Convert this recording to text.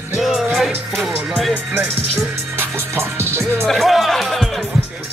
Full like a black was poppin'.